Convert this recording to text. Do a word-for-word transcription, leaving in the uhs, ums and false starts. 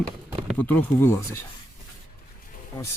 Потроху вилазить. Ось.